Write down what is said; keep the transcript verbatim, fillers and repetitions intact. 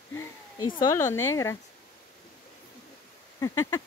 Y solo negras.